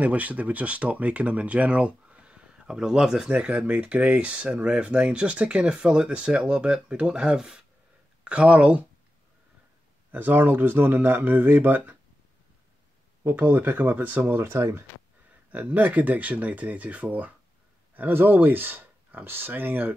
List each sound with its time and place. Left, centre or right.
0.0 s speech: right; by 3.3 s centre
3.3 s speech: right
10.1 s speech: right
13.2 s speech: right
14.4 s speech: right
15.5 s speech: right